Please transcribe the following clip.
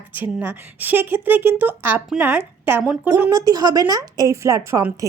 রাখছেন না, সেক্ষেত্রে কিন্তু আপনার তেমন কোনো উন্নতি হবে না এই প্ল্যাটফর্ম থেকে।